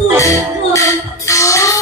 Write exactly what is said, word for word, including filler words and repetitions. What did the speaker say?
Thương.